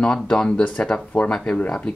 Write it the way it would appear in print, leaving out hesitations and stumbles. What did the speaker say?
Not done the setup for my favorite application.